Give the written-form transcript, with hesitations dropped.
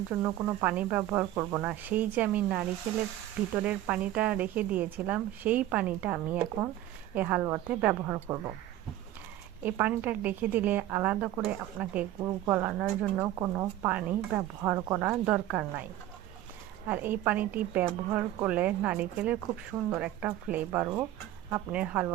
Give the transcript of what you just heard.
জন্য কোনো পানি ব্যবহার করব না। সেই যে আমি নারিকেলের ভিতরের পানিটা রেখে দিয়েছিলাম, সেই পানিটা আমি এখন এই হালুয়াতে ব্যবহার করব। এই পানিটা রেখে দিলে আলাদা করে আপনাকে গুড় গলানোর জন্য কোনো পানি ব্যবহার করার দরকার নাই। আর এই পানিটি ব্যবহার করলে নারিকেলের খুব সুন্দর একটা ফ্লেভারও আপনার হালুয়া।